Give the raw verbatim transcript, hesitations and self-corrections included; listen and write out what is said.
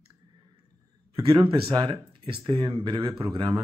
Yo quiero empezar este breve programa.